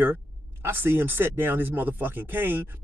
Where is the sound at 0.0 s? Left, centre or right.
Right.